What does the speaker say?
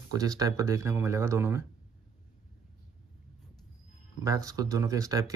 कुछ इस टाइप का देखने को मिलेगा दोनों में। बैक्स कुछ दोनों के इस टाइप के।